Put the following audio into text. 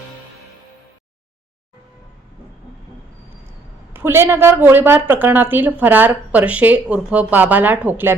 फुलेनगर गोळीबार प्रकरणातील फरार परशे उर्फ बाबाला ठोकल्या.